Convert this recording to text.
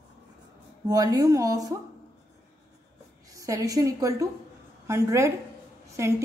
Volume of solution equal to 100 cm.